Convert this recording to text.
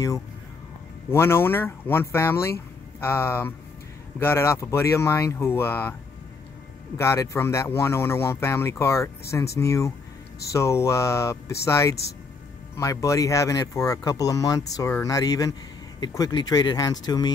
New. One owner, one family. Got it off a buddy of mine who got it from that one owner, one family car since new. So besides my buddy having it for a couple of months or not even, it quickly traded hands to me.